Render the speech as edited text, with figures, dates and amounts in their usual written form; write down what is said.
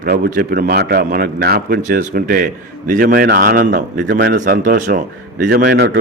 ప్రభు చెప్పిన మాట మనం జ్ఞాపకం చేసుకుంటే నిజమైన ఆనందం, నిజమైన సంతోషం, నిజమైనటువంటి.